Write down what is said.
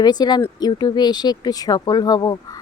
ভেবেছিলাম ইউটিউবে এসে একটু সফল হব।